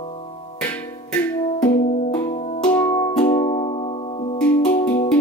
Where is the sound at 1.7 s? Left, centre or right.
Left.